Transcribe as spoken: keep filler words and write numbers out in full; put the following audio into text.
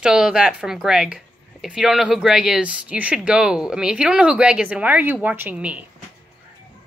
Stole that from Greg. If you don't know who Greg is, you should go. I mean, if you don't know who Greg is, then why are you watching me?